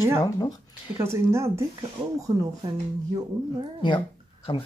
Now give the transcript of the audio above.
Veranderd nog. Ik had inderdaad dikke ogen nog en hieronder. Ja. Gaan we.